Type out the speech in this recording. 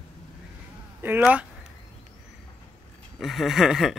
일로와.